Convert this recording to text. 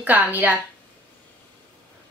Mirar.